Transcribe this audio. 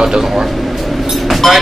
It doesn't work.